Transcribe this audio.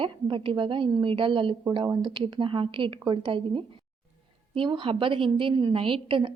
But ಇವಾಗ ಇನ್ನು ಮಿಡಲಲ್ಲೂ ಕೂಡ ಒಂದು ಕ್ಲಿಪ್ನ ಹಾಕಿ ಇಟ್ಕೊಳ್ತಾ ಇದ್ದೀನಿ. ನೀವು ಹಬ್ಬದ ಹಿಂದಿನ ನೈಟ್.